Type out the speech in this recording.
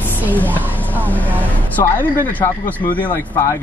Say that. Oh my god. So I haven't been to Tropical Smoothie in like 5